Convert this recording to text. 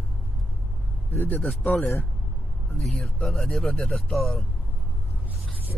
Itu di atas tol ya. Ini Hilton, ini berarti di atas tol.